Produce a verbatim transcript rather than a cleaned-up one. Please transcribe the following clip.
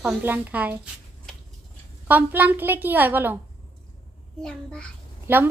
কমপ্লান খায়। কমপ্লান খেলে কি হয় বলো? লম্বা। লম্বা।